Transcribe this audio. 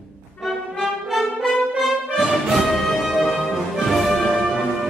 (no speech)